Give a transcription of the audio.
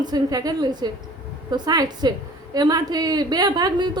સંખ્યા કેટલી છે? તો 60 છે. એમાંથી બે ભાગની તો.